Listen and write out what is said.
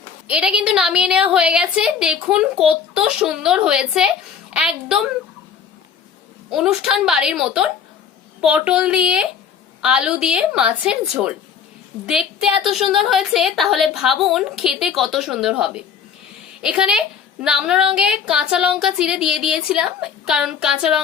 এটা কিন্তু নামিয়ে নেওয়া হয়ে গেছে। দেখুন কত সুন্দর হয়েছে, একদম অনুষ্ঠান বাড়ির মতন পটল দিয়ে আলু দিয়ে মাছের ঝোল। দেখতে এত সুন্দর হয়েছে, তাহলে ভাবুন খেতে কত সুন্দর হবে। এখানে নামনো রঙে কাঁচা লঙ্কা চিড়ে দিয়ে দিয়েছিলাম, কারণ কাঁচা লঙ্কা।